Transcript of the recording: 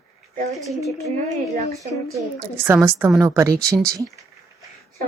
ప్రవచించుటను నిర్లక్ష్యము చేయకుడి. సమస్తమును పరీక్షించి.